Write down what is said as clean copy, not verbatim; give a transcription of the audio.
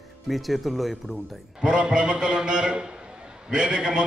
మీ చేతుల్లో ఎప్పుడూ ఉంటాయి. పుర ప్రముఖులు ఉన్నారు వేదిక.